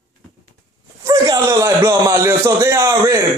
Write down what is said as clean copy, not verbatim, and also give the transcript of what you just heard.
Freak, I look like blowing my lips up. They already